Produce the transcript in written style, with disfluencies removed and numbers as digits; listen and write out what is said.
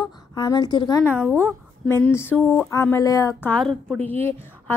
ಆಮೇಲೆ ತಿರ್ಗಾ ನಾವು ಮೆಣಸು, ಆಮೇಲೆ ಖಾರದ ಪುಡಿ.